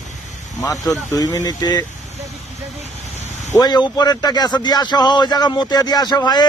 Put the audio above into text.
মাত্র 2 মিনিটে। ওই উপরেরটা গেছে, দিয়ে আসো, ওই জায়গা মতে দিয়ে আসো ভাই।